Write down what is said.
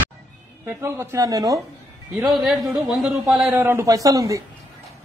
పెట్రోల్కి వచ్చినాను నేను. ఈరోజు రేటు చూడు 100 రూపాయల 22 పైసలు ఉంది.